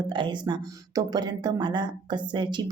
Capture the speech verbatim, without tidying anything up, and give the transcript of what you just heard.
आहेस ना, तोपर्यंत मला कशाची.